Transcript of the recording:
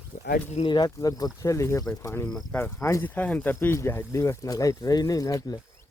આજની રાત લગભગ છેલ્લી છે ભાઈ પાણીમાં. કાલ સાંજ થાય ને તો પી જાય, દિવસના લાઇટ રહી નહીં ને એટલે.